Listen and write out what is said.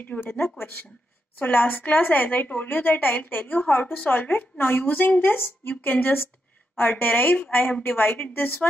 In the question. So last class, as I told you that I'll tell you how to solve it. Now using this, you can just derive. I have divided this one.